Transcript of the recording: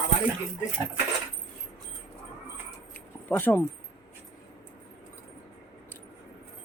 পশম।